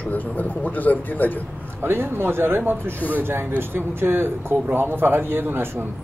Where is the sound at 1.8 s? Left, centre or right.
Right.